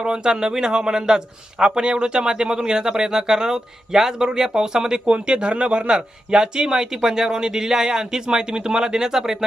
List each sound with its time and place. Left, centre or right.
0.0 s speech: right